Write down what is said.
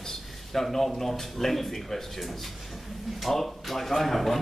No, not lengthy questions. Like I have one.